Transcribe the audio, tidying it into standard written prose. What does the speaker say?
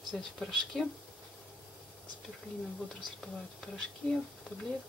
Взять в порошке. Спирулина, водоросли бывают в порошке, в таблетках.